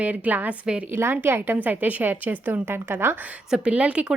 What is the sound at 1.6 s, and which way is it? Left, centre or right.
Speech, right.